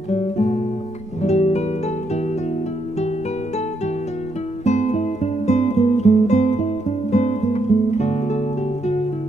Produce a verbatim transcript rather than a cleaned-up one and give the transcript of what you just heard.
(no speech)